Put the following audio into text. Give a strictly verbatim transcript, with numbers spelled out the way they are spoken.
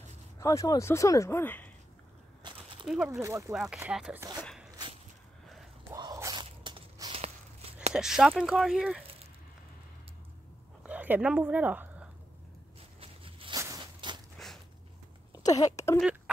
Oh, someone, someone is running. You probably just like wild cats or something. Whoa. Is a shopping cart here? Okay, I'm not moving at all. What the heck? I'm just.